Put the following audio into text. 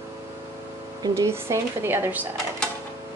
And do the same for the other side.